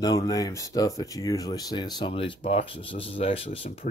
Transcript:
No-name stuff that you usually see in some of these boxes. This is actually some pretty